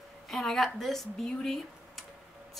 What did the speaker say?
And I got this beauty. It's